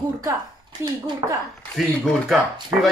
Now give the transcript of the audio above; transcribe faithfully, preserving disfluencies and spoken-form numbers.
Figurka, figurka. Figurka. Śpiewaj.